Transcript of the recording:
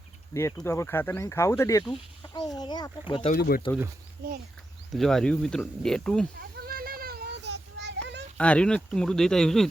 ડેટું તો આપણે ખાતા નહીં. ખાવું તો ડેટું બતાવજો, બતાવજો. તો જો આ રહ્યું મિત્રો ડેટું, આ રહ્યું ને મોટું દેતા આવ્યું છે.